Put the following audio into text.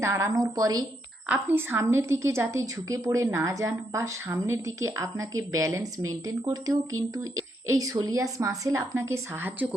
দাঁড়ানোর পরে আপনি সামনের দিকে যাতে ঝুঁকে পড়ে না যান বা সামনের দিকে আপনাকে ব্যালেন্স মেনটেন করতেও কিন্তু এই সোলিয়াস মাসেল আপনাকে সাহায্য।